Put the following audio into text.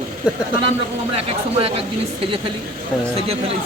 নানান রকম আমরা এক এক সময় এক এক জিনিস সেজে ফেলি।